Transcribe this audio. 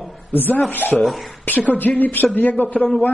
Zawsze przychodzili przed Jego tron.